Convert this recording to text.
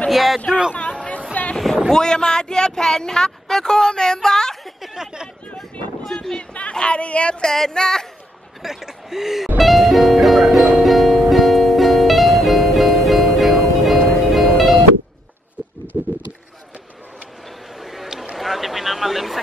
Yeah, Drew. Boy, my dear penna, me come back. Penna. My lips.